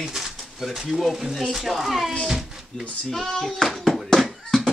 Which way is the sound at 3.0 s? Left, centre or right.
Centre.